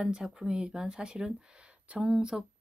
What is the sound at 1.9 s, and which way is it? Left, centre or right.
Speech, centre.